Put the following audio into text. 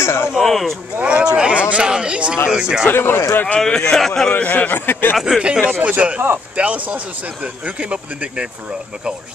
Oh, Chinese. I didn't want to correct you, but yeah, Who came up with the? Dallas also said that. Who came up with the nickname for McCullers?